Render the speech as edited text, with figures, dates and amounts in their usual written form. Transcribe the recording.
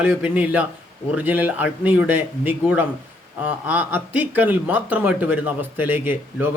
പിന്നെ ഇല്ല. ഒറിജിനൽ അഗ്നിയുടെ നിഗൂഢം ആ അത്തിക്കനൽ മാത്രമായിട്ട് വരുന്ന അവസ്ഥയിലേക്ക് ലോകം.